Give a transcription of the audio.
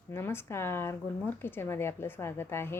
नमस्कार, गुलमोहर किचनमध्ये आपलं स्वागत आहे.